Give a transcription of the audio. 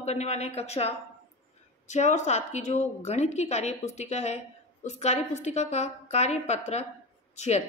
करने वाले हैं कक्षा 6 और 7 की जो गणित की कार्य पुस्तिका है, उस कार्य पुस्तिका का कार्यपत्रक 76।